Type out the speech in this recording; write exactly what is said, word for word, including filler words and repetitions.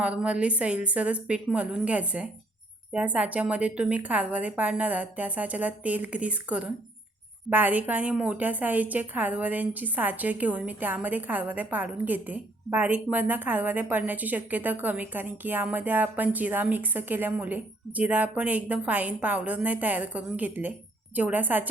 Normally सैलसरच पीठ मळून घ्यायचं आहे. त्या साच्यामध्ये तुम्ही खारवरे पाडणार आहात त्या साच्याला तेल ग्रीस करून बारीक आणि मोठ्या साईजचे खारवऱ्यांची साचे घेऊन मी त्यामध्ये खारवरे पाडून घेते. बारीकमधनं खारवरे पडण्याची शक्यता कमी, कारण की यामध्ये आपण जिरा मिक्स केल्यामुळे जिरा आपण एकदम फाईन पावडर नाही तयार करून घेतले. जेवढ्या साच्या.